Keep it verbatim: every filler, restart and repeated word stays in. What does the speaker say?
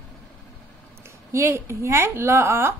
ये है law of.